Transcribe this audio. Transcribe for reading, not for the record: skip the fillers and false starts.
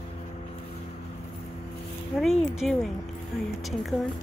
What are you doing? Oh, you're tinkling?